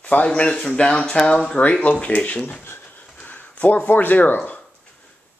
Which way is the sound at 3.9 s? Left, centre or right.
Left.